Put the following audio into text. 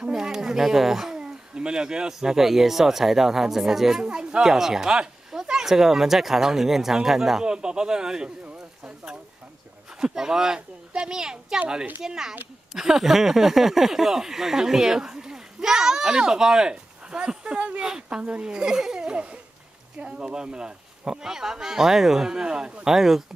那个你们两个要那个野兽踩到它，整个就吊起来。这个我们在卡通里面常看到。宝宝在哪里？宝宝对面，叫我们先来。是哦，那你就过去。啊，你爸爸嘞？我在那边。当做猎物。你爸爸有没有来？王爱如，王爱如。